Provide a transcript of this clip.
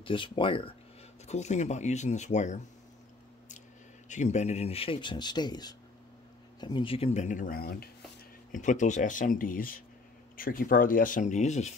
This wire. The cool thing about using this wire is you can bend it into shapes and it stays. That means you can bend it around and put those SMDs. Tricky part of the SMDs is